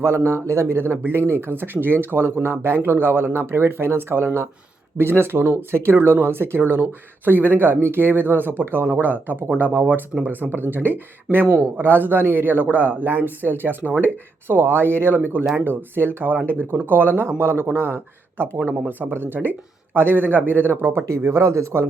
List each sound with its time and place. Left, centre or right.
0.0 s speech: right
21.2 s speech: right